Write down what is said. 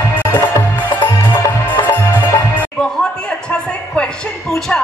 बहुत ही अच्छा सा एक क्वेश्चन पूछा।